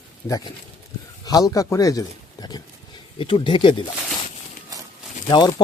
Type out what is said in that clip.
দেখেন হালকা করে এই যে দেখেন একটু ঢেকে দিলাম, দেওয়ার পর।